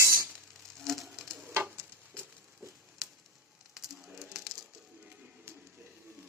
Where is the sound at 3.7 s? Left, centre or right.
Centre.